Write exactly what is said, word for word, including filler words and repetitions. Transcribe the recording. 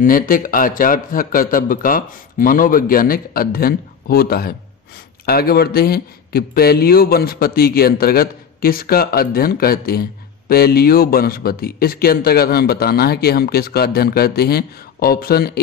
नैतिक आचार तथा कर्तव्य का मनोवैज्ञानिक अध्ययन होता है। आगे बढ़ते हैं कि पैलियो वनस्पति के अंतर्गत किसका अध्ययन करते हैं। पैलियो वनस्पति, इसके अंतर्गत हमें बताना है कि हम किसका अध्ययन करते हैं। ऑप्शन।